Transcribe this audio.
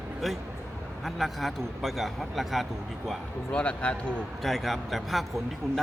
เอ้ย ฮัจญ์ราคาถูกไปกับฮัจญ์ราคาถูกดีกว่า คุณรถราคาถูก ใช่ครับ แต่ภาคผลที่คุณ